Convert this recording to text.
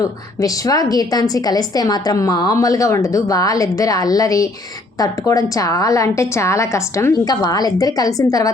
విశ్వ గీతాన్షి కలిస్తే మాత్రం మామూలుగా ఉండదు. వాళ్ళిద్దరు అల్లరి తట్టుకోవడం చాలా అంటే చాలా కష్టం. ఇంకా వాళ్ళిద్దరు కలిసిన తర్వాత.